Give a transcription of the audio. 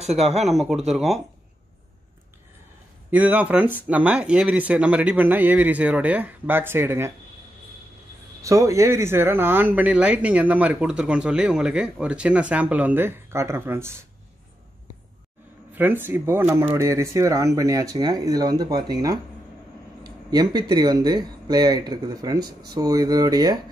பாக்ஸுக்காக நம்ம கொடுத்துருக்கோம். இதுதான் ஃப்ரெண்ட்ஸ் நம்ம ஏவி ரிசீவர், நம்ம ரெடி பண்ண ஏவி ரிசீவருடைய பேக் சைடுங்க. ஸோ ஏவி ரிசீவரை நான் ஆன் பண்ணி லைட்னிங் எந்த மாதிரி கொடுத்துருக்கோன்னு சொல்லி உங்களுக்கு ஒரு சின்ன சாம்பிள் வந்து காட்டுறேன் ஃப்ரெண்ட்ஸ். ஃப்ரெண்ட்ஸ், இப்போது நம்மளுடைய ரிசீவர் ஆன் பண்ணியாச்சுங்க. இதில் வந்து பார்த்தீங்கன்னா MP3 வந்து ப்ளே ஆகிட்டு இருக்குது ஃப்ரெண்ட்ஸ். ஸோ இதோடைய